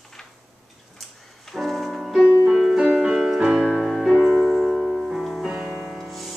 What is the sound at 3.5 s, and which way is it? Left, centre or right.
Music, centre.